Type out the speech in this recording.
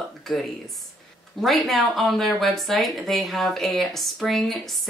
Goodies. Right now on their website, they have a spring